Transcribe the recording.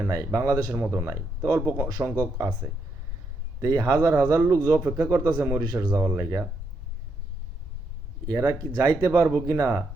নাই, বাংলাদেশের মতো নাই, তো অল্প সংখ্যক আছে। তো এই হাজার হাজার লোক যে অপেক্ষা করতেছে মরিশাস যাওয়ার লাগিয়া, এরা কি যাইতে পারবো কিনা?